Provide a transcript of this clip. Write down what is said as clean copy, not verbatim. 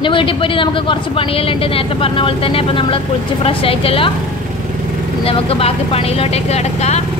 പിന്നെ വീട്ടിൽ പോയിട്ട് നമുക്ക് കുറച്ച് പണിയെല്ലാം ഉണ്ട്, നേരത്തെ പറഞ്ഞ പോലെ തന്നെ. അപ്പം നമ്മൾ കുളിച്ച് ഫ്രഷ് ആയിട്ടല്ലോ നമുക്ക് ബാക്കി പണിയിലോട്ടേക്ക് കിടക്കാം.